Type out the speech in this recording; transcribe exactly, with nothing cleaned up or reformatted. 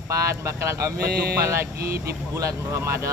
Depan bakalan Amin. Berjumpa lagi di bulan Ramadan.